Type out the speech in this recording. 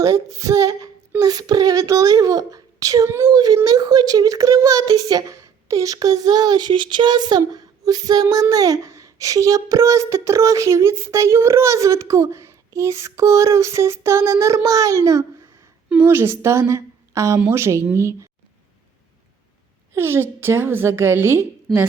Але це несправедливо. Чому він не хоче відкриватися? Ти ж казала, що з часом усе мине, що я просто трохи відстаю в розвитку, і скоро все стане нормально. Може, стане, а може, й ні. Життя взагалі не